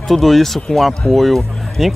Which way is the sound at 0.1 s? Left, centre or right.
Centre.